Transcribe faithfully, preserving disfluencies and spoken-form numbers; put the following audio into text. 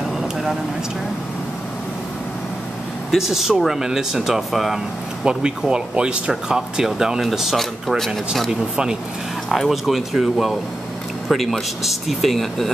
A little bit on an oyster. This is so reminiscent of um, what we call oyster cocktail down in the Southern Caribbean. It's not even funny. I was going through, well, pretty much steeping,